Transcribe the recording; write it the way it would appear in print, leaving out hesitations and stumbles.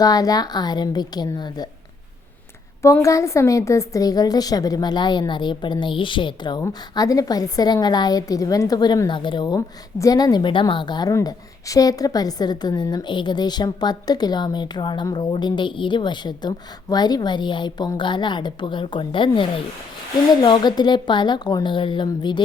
പൊങ്കാല ആരംഭിക്കുന്നത്. പൊങ്കാല സമയത്ത് സ്ത്രീകളുടെ ശബരിമല എന്നറിയപ്പെടുന്ന ഈ ക്ഷേത്രവും അതിന് പരിസരങ്ങളായ തിരുവനന്തപുരം നഗരവും ജനനിബിഡമാകാറുണ്ട്. ക്ഷേത്ര പരിസരത്തു നിന്നും ഏകദേശം 10 കിലോമീറ്ററോളം റോഡിന്റെ ഇരുവശത്തും വരി വരിയായി പൊങ്കാല അടുപ്പുകൾ കൊണ്ട് നിറയും. ഇന്ന് ലോകത്തിലെ പല കോണുകളിലും.